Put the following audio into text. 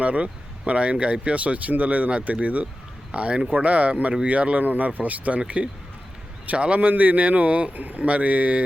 ఉన్నారు. మరి ఆయనకి ఐపీఎస్ వచ్చిందో లేదో నాకు తెలియదు. ఆయన కూడా మరి వీఆర్లోనే ఉన్నారు ప్రస్తుతానికి. చాలామంది నేను మరి.